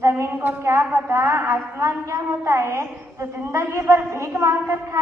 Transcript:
जमीन को क्या पता आसमान क्या होता है, जो जिंदगी भर भीख मांगकर।